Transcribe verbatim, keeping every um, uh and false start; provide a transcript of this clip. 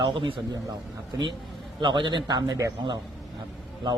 เราก็มีส่วนดีของเรานะครับทีนี้เราก็จะเล่นตามในแบบของเรานะครับเรา